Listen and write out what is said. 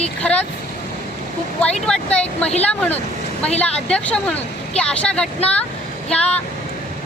खरंच खूप वाईट वाटतं एक महिला म्हणून, महिला अध्यक्ष म्हणून, की अशा घटना ह्या.